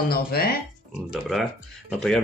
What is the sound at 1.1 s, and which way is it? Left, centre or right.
Speech, centre.